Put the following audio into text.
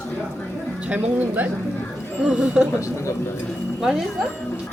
잘 먹는데? 맛있는 것 같다. 맛있어?